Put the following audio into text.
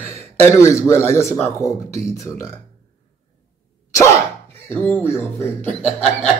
Anyways, well, I just say my call update on that. Chai! Who we offend?